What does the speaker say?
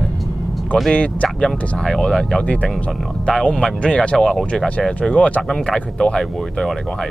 嗰啲雜音其實係我就有啲頂唔順喎。但係我唔係唔中意架車，我係好中意架車。最嗰個雜音解決到係會對我嚟講係。